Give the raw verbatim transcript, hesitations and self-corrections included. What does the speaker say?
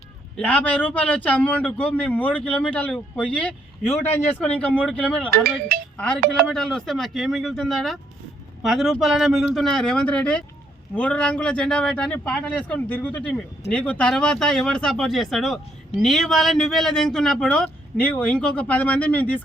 యాభై రూపాయలు వచ్చే అమౌంట్కు మేము మూడు కిలోమీటర్లు పోయి you turn చేసుకొని ఇంకా మూడు కిలోమీటర్లు అరవై ఆరు కిలోమీటర్లు వస్తే మాకేం మిగులుతుందాడ? పది రూపాయలైనా మిగులుతున్నాయి. రేవంత్ రెడ్డి మూడు రంగుల జెండా పెట్టని పాటలు వేసుకొని తిరుగుతుంటే మేము. నీకు తర్వాత ఎవరు సపోర్ట్ చేస్తాడు? నీ వాళ్ళ నువ్వేలా దిగుతున్నప్పుడు నీకు ఇంకొక పది మంది మేము తీసుకు.